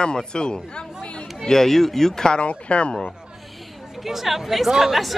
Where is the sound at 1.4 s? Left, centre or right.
Centre.